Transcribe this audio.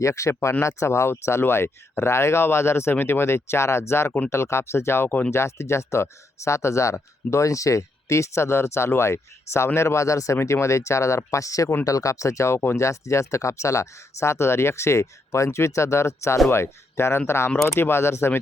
150चा भाव चालू आहे. राळेगाव बाजार समितीमध्ये 4000 क्विंटल कापसाची आवक होऊन जास्तीत जास्त 7230चा दर चालू आहे. सावनेर बाजार समितीमध्ये 4500 क्विंटल कापसाची आवक होऊन जास्तीत जास्त कापसाला 7125चा दर चालू आहे. त्यानंतर अमरावती बाजार समिती.